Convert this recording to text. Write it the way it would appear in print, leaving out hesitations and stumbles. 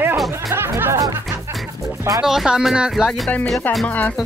Ito kasama na, lagi tayong may kasamang aso.